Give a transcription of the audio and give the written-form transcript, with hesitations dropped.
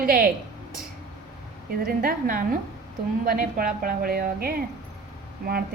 Colgate. ಇದರಿಂದ ನಾನು ತುಂಬಾ ಪಳ ಪಳ ಹೊಳೆಯೋ ಹಾಗೆ ಮಾಡ್ತೀನಿ.